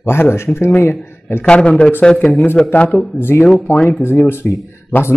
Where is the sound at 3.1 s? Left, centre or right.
Left.